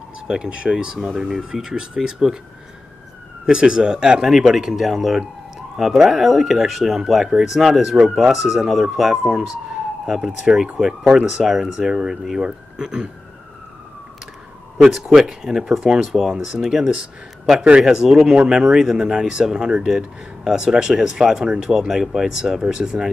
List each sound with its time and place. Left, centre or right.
0.3 s speech: centre
0.9 s speech: centre
1.5 s speech: centre
3.4 s speech: centre
11.9 s speech: centre
14.8 s speech: centre